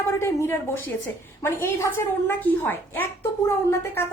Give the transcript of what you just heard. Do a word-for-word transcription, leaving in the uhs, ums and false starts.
আবার এটা মিরর বসিয়েছে। মানে এই ধাঁচের ওড়না কি হয়, এক তো পুরো ওড়নাতে কাতান।